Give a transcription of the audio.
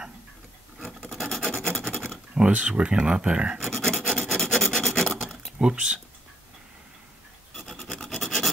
Oh, this is working a lot better. Whoops.